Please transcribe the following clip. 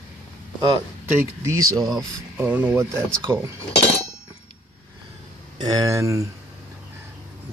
Take these off. I don't know what that's called. And